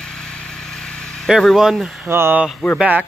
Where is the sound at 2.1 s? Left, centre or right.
Right.